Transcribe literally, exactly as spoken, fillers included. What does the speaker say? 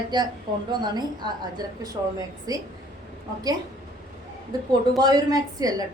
കൊണ്ടുവന്നാണ് Ajrakh shawl maxi. Okay, ഇത് Koduvayur maxi അല്ല.